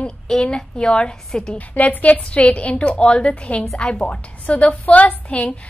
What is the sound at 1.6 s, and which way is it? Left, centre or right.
A woman's voice, left.